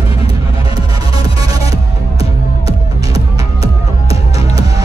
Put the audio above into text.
(no speech)